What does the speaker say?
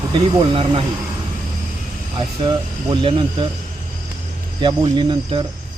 कुठेही बोलणार नाही असं बोलल्यानंतर, त्या बोलणीनंतर.